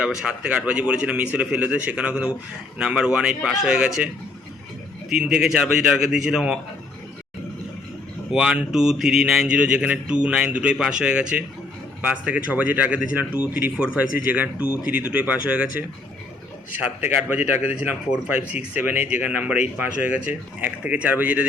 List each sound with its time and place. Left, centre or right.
0.0 s a man's voice: centre
8.3 s a man's voice: centre
17.0 s speech: right